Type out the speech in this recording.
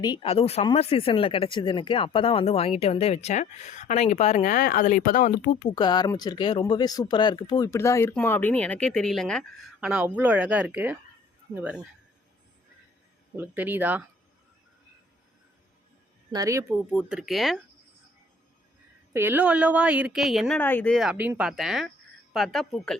அதுவும் சம்மர் சீசனில் கிடச்சிது எனக்கு. அப்போ தான் வந்து வாங்கிட்டு வந்து வச்சேன். ஆனால் இங்கே பாருங்கள், அதில் இப்போ தான் வந்து பூ பூக்க ஆரம்பிச்சிருக்கு. ரொம்பவே சூப்பராக இருக்குது. பூ இப்படி தான் இருக்குமா அப்படின்னு எனக்கே தெரியலங்க. ஆனால் அவ்வளோ அழகாக இருக்குது. இங்கே பாருங்கள், உங்களுக்கு தெரியுதா? நிறைய பூ பூத்துருக்கு. இப்போ எல்லோ எல்லோவாக இருக்கே, என்னடா இது அப்படின்னு பார்த்தேன். பார்த்தா பூக்கள்.